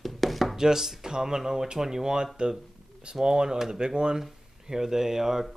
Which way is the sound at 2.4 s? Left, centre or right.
Right.